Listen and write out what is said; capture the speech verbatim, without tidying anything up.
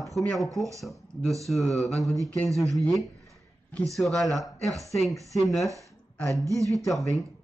Première course de ce vendredi quinze juillet qui sera la R cinq C neuf à dix-huit heures vingt.